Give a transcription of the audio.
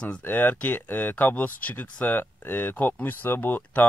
Eğer ki kablosu çıkıksa, kopmuşsa bu.